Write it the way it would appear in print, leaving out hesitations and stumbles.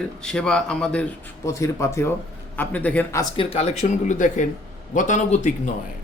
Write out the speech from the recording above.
সেবা আমাদের পথের পাথেয়। আপনি দেখেন আজকের কালেকশনগুলো দেখেন, গতানুগতিক নয়।